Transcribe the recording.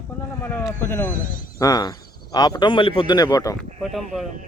పొద్దున. ఆపటం, మళ్ళీ పొద్దున్నే పోవటం. పోవటం.